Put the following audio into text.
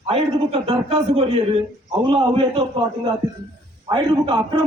ಐದು ಬುಕ್ಕ ದರ್ಖಾಸು ಕೊರಿಯರು, ಅವಲ ಅವೇತೋ ಪ್ಲಾಟಿಂಗ್ ಆತಿಜಿ. ಐದು ಬುಕ್ಕ ಅಕ್ರಮ.